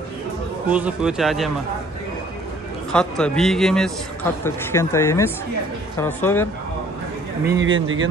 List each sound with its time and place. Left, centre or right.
0.7 s a man's voice: centre
2.9 s a man's voice: centre
7.4 s speech: right